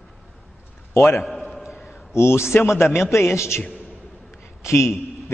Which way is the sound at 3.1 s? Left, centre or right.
Left.